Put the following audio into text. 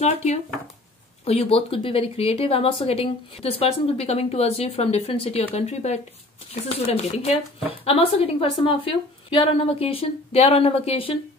Not you. Or you both could be very creative. I'm also getting this person could be coming towards you from different city or country, but this is what I'm getting here. I'm also getting for some of you, you are on a vacation, they are on a vacation.